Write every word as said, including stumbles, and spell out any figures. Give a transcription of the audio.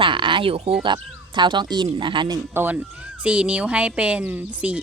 าอยู่คู่กับเท้าทองอินนะคะหนึ่งต้น สี่ นิ้วให้เป็น สี่